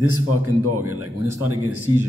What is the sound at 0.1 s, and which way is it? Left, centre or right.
Speech, right.